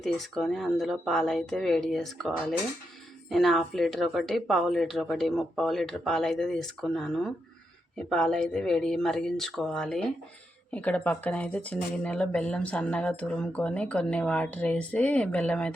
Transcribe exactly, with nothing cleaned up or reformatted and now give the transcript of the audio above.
తీసుకొని అందులో పాలు అయితే వేడి చేసుకోవాలి. నేను హాఫ్ లీటర్ ఒకటి, పావు లీటర్ ఒకటి, ముప్పావు లీటర్ పాలు అయితే తీసుకున్నాను. ఈ పాలు అయితే వేడి మరిగించుకోవాలి. ఇక్కడ పక్కన అయితే చిన్న గిన్నెలో బెల్లం సన్నగా తురుముకొని కొన్ని వాటర్ వేసి బెల్లం అయితే.